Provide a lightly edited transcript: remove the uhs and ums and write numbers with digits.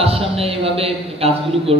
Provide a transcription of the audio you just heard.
তার সামনে এভাবে কাজগুলো করবেন।